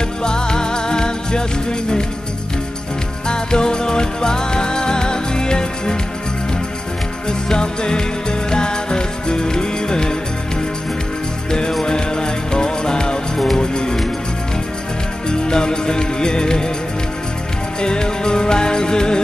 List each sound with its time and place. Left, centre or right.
0.2 s music: centre
3.3 s music: centre
7.2 s music: left
11.8 s music: centre
15.2 s music: centre
17.7 s music: left